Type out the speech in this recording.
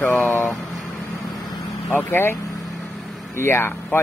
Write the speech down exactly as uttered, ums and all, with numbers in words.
So, okay? Yeah.